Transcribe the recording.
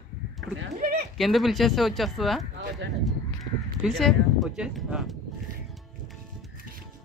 ఇప్పుడు కింద పిలిచేస్తే వచ్చేస్తుందా? పిలిచే వచ్చే.